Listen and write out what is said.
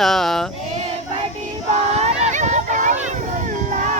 రేపటి భారత పౌరుల్లారా.